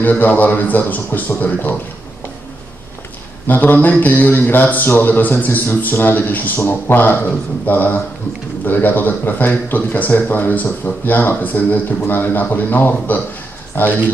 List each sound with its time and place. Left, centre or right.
0.0 s speech: left
3.4 s speech: left